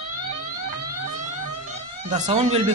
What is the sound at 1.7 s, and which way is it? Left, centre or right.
Police car, centre.